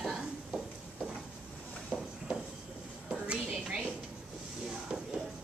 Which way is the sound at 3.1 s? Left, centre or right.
Centre.